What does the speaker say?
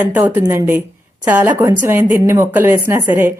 ఎంత అవుతుందండి, చాలా కొంచెమైంది ఇన్ని ముక్కలు వేసినా సరే.